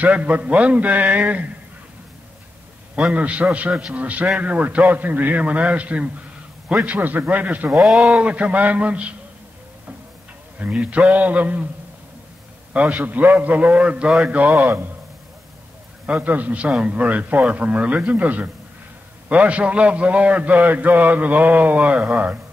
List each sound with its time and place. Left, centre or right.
0.0 s a man's voice: right
3.1 s a man's voice: right
7.7 s speech: centre
8.2 s a man's voice: right
10.6 s a man's voice: right
12.7 s a man's voice: right
14.5 s a man's voice: right
16.1 s a man's voice: right